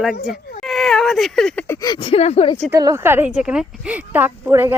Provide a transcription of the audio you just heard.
লাগছে। আমাদের চেনা পরিচিত লোক আর এই যেখানে টাক পড়ে গেছে।